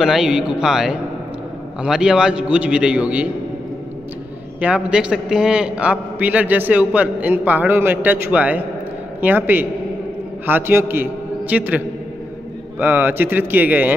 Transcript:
बनाई हुई गुफा है। हमारी आवाज़ गूंज भी रही होगी। यहाँ आप देख सकते हैं, आप पिलर जैसे ऊपर इन पहाड़ों में टच हुआ है। यहाँ पे हाथियों के चित्र चित्रित किए गए हैं।